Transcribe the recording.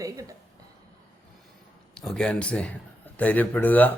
Okay Ancy, ധൈര്യപ്പെടുക.